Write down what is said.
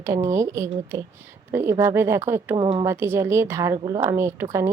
নিয়েই এগোতে। তো এভাবে দেখো একটু মোমবাতি জ্বালিয়ে ধারগুলো আমি একটুখানি।